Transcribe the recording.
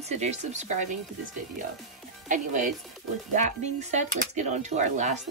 Consider subscribing to this video. Anyways, with that being said, let's get on to our last